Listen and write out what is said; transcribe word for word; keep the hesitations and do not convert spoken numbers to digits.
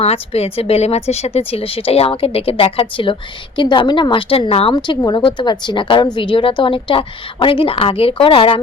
মাছ পেয়েছে, বেলে মাছের সাথে ছিল, সেটাই আমাকে ডেকে দেখাচ্ছিল। কিন্তু আমি না মাছটার নাম ঠিক মনে করতে পারছি না, কারণ ভিডিওটা তো অনেকটা অনেকদিন আগের করা, আর আমি।